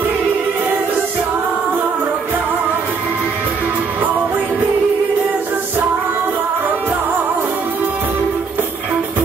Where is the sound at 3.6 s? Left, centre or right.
Right.